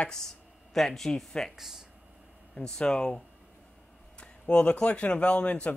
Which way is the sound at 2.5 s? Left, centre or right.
Centre.